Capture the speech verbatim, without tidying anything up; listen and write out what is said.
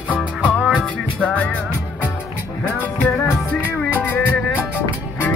Heart's desire, que será yeah.